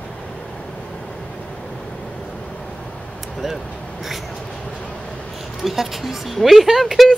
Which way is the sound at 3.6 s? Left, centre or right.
Centre.